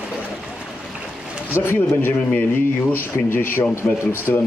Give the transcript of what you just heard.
Za chwilę będziemy mieli już 50 metrów stylem.